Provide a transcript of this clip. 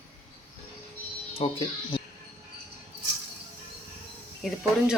Okay. இது பொரிஞ்ச.